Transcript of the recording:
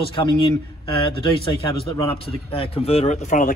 Coming in, the DC cables that run up to the converter at the front of the